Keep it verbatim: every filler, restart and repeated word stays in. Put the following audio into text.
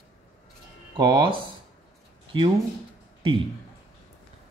Cos Q T.